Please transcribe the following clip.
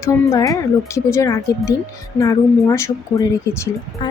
প্রথমবার লক্ষ্মী পুজোর আগের দিন নাড়ু মোয়া সব করে রেখেছিল। আর।